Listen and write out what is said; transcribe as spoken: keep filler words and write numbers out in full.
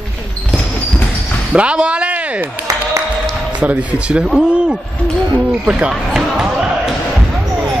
Bravo Ale! Sarà difficile. Uh, uh, peccato.